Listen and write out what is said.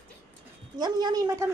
Yummy, yummy in my tummy.